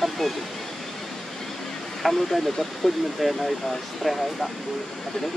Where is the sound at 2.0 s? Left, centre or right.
Centre.